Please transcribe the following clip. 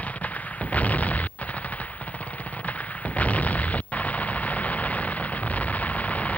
(no speech)